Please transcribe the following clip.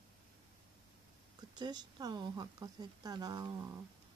靴下を履かせたら。